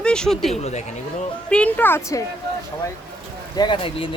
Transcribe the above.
সুতি। এগুলো দেখেন, এগুলো প্রিন্টও আছে। সবাই দেখা থাকে।